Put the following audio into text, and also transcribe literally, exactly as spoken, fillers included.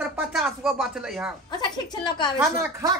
पचास गो बचलै हँ। अच्छा ठीक छै, लऽ कऽ आबै छी। खाना खा।